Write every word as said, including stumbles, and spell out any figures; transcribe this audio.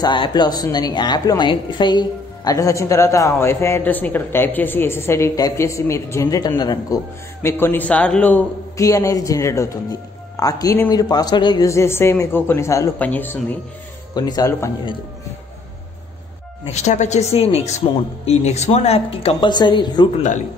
ఆ యాప్లో వస్తుందని. యాప్లో వైఫై అడ్రస్ వచ్చిన తర్వాత ఆ వైఫై అడ్రస్ని ఇక్కడ టైప్ చేసి ఎస్ఎస్ఐడి టైప్ చేసి మీరు జనరేట్ అన్నారనుకో, మీకు కొన్నిసార్లు కీ అనేది జనరేట్ అవుతుంది. ఆ కీని మీరు పాస్వర్డ్గా యూజ్ చేస్తే మీకు కొన్నిసార్లు పనిచేస్తుంది, కొన్నిసార్లు పనిచేయదు. నెక్స్ట్ యాప్ వచ్చేసి నెక్స్మోన్. ఈ నెక్స్మోన్ యాప్కి కంపల్సరీ రూట్ ఉండాలి.